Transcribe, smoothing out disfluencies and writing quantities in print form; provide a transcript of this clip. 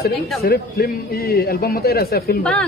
Syrup film ଇ ᱮᱞᱵᱟᱢ ᱢᱚᱛᱚ ᱨᱮ ᱥᱮ ᱯᱷᱤᱞᱢ? ᱵᱟᱝ᱾